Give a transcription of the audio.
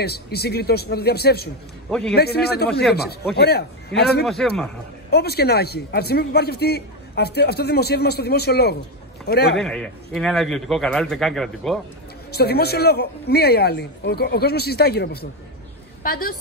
Η Σύγκλιτος να το διαψεύσουν. Όχι, γιατί είναι ένα δημοσίευμα. Όχι, ωραία. Είναι ένα δημοσίευμα. Όπως και να έχει. Από τη στιγμή που υπάρχει αυτό το δημοσίευμα στο δημόσιο λόγο. Ωραία. Όχι, δεν είναι. Είναι ένα ιδιωτικό κανάλι, ούτε καν κρατικό. Στο δημόσιο λόγο, μία ή άλλη. Ο κόσμος συζητάει γύρω από αυτό. Πάντως.